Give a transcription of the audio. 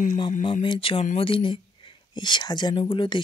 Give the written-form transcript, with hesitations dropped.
মাম্মামের জন্মদিনে এই সাজানোগুলো।